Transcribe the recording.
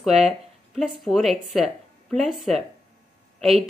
Square plus 4x plus 8.